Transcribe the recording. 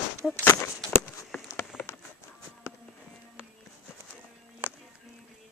Oops.